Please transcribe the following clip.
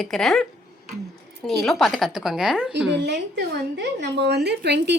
இருக்கிறேன், நீங்களும் பார்த்து கற்றுக்கோங்க. இது லென்த்து வந்து நம்ம வந்து 20.